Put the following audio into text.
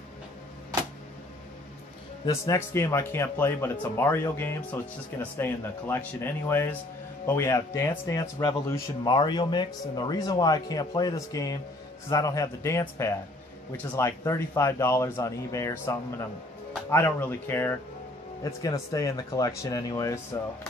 This next game I can't play, but it's a Mario game, so it's just going to stay in the collection anyways. But we have Dance Dance Revolution Mario Mix, and the reason why I can't play this game is because I don't have the dance pad, which is like $35 on eBay or something, and I don't really care. It's going to stay in the collection anyways, so.